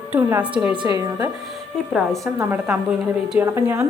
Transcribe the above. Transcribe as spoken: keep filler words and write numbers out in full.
ഏറ്റവും ലാസ്റ്റ് കഴിച്ച് കഴിയുന്നത്. ഈ പ്രാവശ്യം നമ്മുടെ തമ്പു ഇങ്ങനെ വെയിറ്റ് ചെയ്യണം. അപ്പം ഞാൻ.